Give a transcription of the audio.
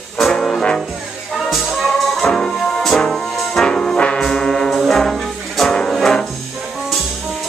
(no speech)